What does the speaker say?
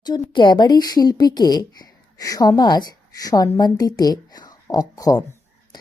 একজন ক্যাবারে শিল্পীকে সমাজ সম্মান দিতে অক্ষম।